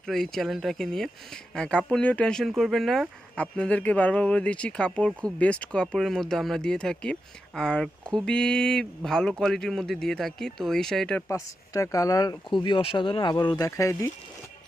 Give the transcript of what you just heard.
এই চ্যানেলটাকে নিয়ে। কাপড় নিয়েও টেনশন করবেন না, আপনাদেরকে বারবার বলে দিচ্ছি, কাপড় খুব বেস্ট কাপড়ের মধ্যে আমরা দিয়ে থাকি আর খুবই ভালো কোয়ালিটির মধ্যে দিয়ে থাকি। তো এই শাড়িটার পাঁচটা কালার খুবই অসাধারণ, আবারও দেখাই দিই।